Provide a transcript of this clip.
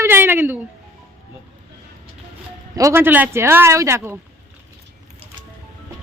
আমি জানি না কিন্তু। ওখানে চলে যাচ্ছে। ওই দেখো।